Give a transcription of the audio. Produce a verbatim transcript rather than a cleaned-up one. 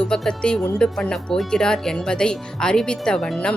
துவக்கத்தை உண்டு பண்ண போகிறார் என்பதை அறிவித்த வண்ணம்.